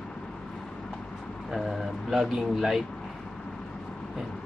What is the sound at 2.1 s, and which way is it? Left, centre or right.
Speech, centre.